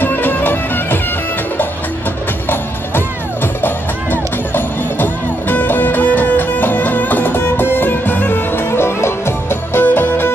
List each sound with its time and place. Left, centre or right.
0.0 s music: left
3.6 s music: left